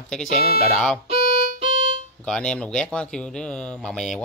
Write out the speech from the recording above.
Thấy cái sáng đỏ đỏ không? Còn anh em nào ghét quá kêu đứa màu mè quá.